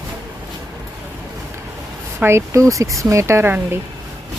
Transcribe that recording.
5 to 6 meter అండి.